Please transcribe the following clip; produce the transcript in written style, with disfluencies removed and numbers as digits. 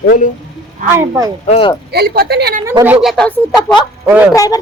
ఎవరు? ఆ అబ్బాయి వెళ్ళిపోతే నేను అన్నా, నువ్వేం చేస్తావు చూస్తా పో, డ్రైవర్.